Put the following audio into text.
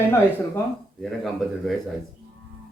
என்ன வயசு இருக்கும்? எனக்கு 52 வயசு ஆச்சு.